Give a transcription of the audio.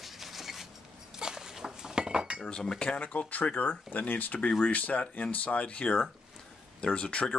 There's a mechanical trigger that needs to be reset inside here. There's a trigger.